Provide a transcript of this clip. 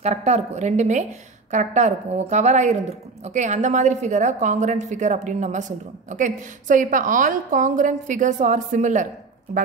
கரெக்டாக இருக்கும், ரெண்டுமே கரெக்டாக இருக்கும், கவர் ஆகி இருந்திருக்கும். ஓகே, அந்த மாதிரி ஃபிகரை காங்குரண்ட் ஃபிகர் அப்படின்னு நம்ம சொல்கிறோம். ஓகே, ஸோ இப்போ all congruent figures are similar. But